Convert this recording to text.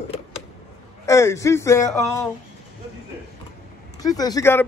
Hey, she said she got a